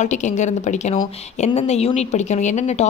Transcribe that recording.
Politic எங்கேருந்து படிக்கணும், எந்தெந்த யூனிட் படிக்கணும், என்னென்ன.